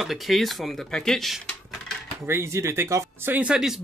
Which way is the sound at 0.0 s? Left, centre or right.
Centre.